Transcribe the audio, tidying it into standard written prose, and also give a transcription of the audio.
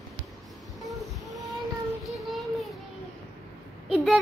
मुझे नहीं मिली। इधर।